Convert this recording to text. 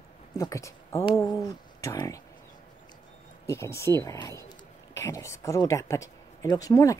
Look at, oh darn. You can see where I kind of screwed up, but it looks more like